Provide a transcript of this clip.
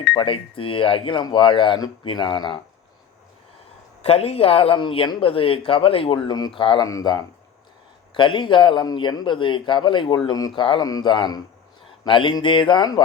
படைத்து அகிலம் வாழ அனுப்பினானா. கலிகாலம் என்பது கவலை கொள்ளும் காலம்தான். கலிகாலம் என்பது கவலை கொள்ளும் காலம்தான். நலிந்தேதான்.